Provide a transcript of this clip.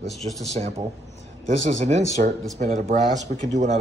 This is just a sample. This is an insert that's made out of brass. We can do one out